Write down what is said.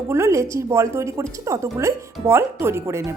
লেচির বল তৈরি করেছি ততগুলোই বল তৈরি করে নেব।